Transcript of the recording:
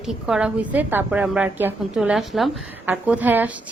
ঠিক করা হয়েছে। তারপরে আমরা আর কি এখন চলে আসলাম। আর কোথায় আসছি?